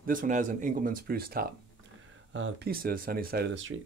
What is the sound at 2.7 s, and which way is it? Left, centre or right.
Speech, right.